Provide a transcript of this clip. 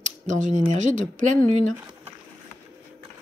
Dans une énergie de pleine lune.